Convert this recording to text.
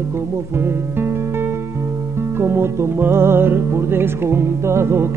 Cómo fue, cómo tomar por descontado.